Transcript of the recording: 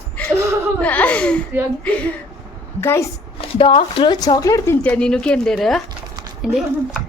Guys, doctor chocolate ತಿಂತೀಯ ನೀನು ಕೇಂದೇರು ಎಂದೆ.